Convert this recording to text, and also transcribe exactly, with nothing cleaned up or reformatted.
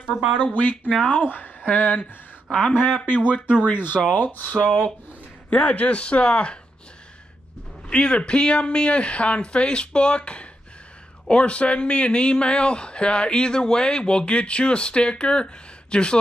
For about a week now, and I'm happy with the results. So yeah, just uh, either P M me on Facebook or send me an email. Uh, either way, we'll get you a sticker. Just